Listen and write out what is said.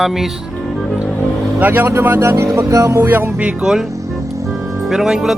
Promise. Lagi ako dumadaan dito pagka umuwi akong Bicol. Pero ngayon ko lang.